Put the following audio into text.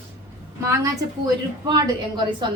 മാങ്ങാച്ചപ്പ് ഒരുപാട് എൻക്വയറീസ്.